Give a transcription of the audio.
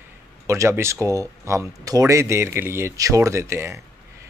और जब इसको हम थोड़े देर के लिए छोड़ देते हैं।